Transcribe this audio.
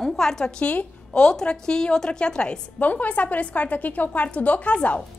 Um quarto aqui, outro aqui e outro aqui atrás. Vamos começar por esse quarto aqui, que é o quarto do casal.